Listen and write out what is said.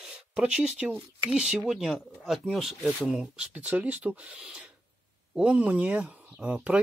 Прочистил и сегодня отнес этому специалисту. Он мне